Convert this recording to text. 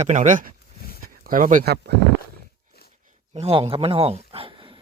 พี่น้องเด้อ คอยมาเบิ่งครับ มันห้องครับมันห้อง